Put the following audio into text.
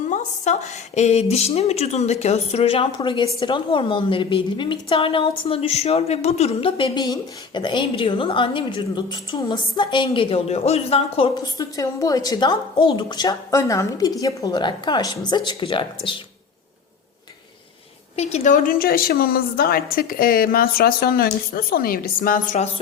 Alınmazsa dişinin vücudundaki östrojen, progesteron hormonları belli bir miktarın altına düşüyor ve bu durumda bebeğin ya da embriyonun anne vücudunda tutulmasına engel oluyor. O yüzden korpus luteum bu açıdan oldukça önemli bir yapı olarak karşımıza çıkacaktır. Peki dördüncü aşamamızda artık menstruasyon döngüsünün son evresi. Menstruasyon.